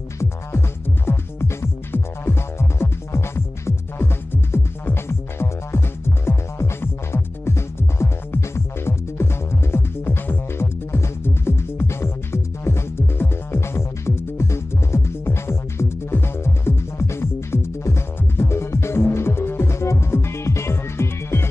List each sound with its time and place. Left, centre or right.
0.2 s music: left